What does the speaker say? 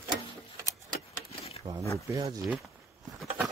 저 안으로 빼야지.